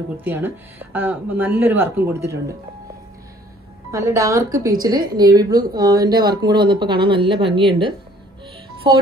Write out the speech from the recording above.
കുർത്തിയാണ്. നല്ലൊരു വർക്കും കൊടുത്തിട്ടുണ്ട്. നല്ല ഡാർക്ക് പീച്ചിൽ നേവി ബ്ലൂ വർക്കും കൂടെ വന്നപ്പോൾ കാണാൻ നല്ല ഭംഗിയുണ്ട്.